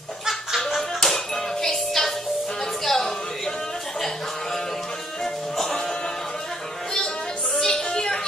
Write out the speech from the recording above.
Okay, stop. Let's go. We'll sit here.